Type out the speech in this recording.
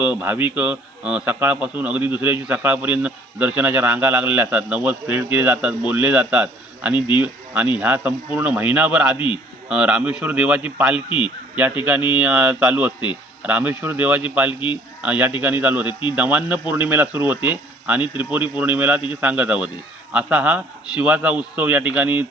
भाविक सकाळपासून अगदी दुसऱ्या दिवशी सकाळपर्यंत दर्शनाच्या रांगा लागलेल्या असतात. नवस फेड केले जातात, बोलले जातात. आणि ह्या संपूर्ण महिनाभर आधी रामेश्वर देवाची पालखी या ठिकाणी चालू असते. रामेश्वर देवाची पालखी या ठिकाणी चालू होते. ती नवान्न पौर्णिमेला सुरू होते आणि त्रिपुरी पौर्णिमेला तिची सांगता होते. असा हा शिवाचा उत्सव या ठिकाणी.